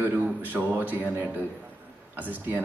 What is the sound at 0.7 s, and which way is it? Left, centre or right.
Speech, right.